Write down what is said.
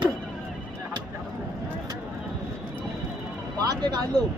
5 एक आलो.